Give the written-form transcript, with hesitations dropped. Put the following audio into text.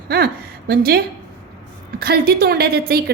हां, म्हणजे खालती तोंड आहे त्याचं इकडे.